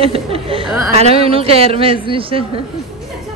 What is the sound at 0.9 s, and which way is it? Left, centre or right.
A woman's voice, right.